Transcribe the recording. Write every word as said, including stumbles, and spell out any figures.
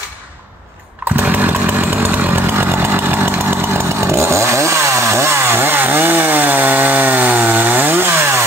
(no speech)